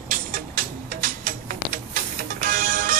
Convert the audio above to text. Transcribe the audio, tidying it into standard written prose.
(no speech)